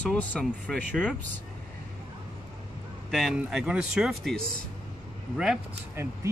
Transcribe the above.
Sauce, some fresh herbs. Then I'm gonna serve this wrapped and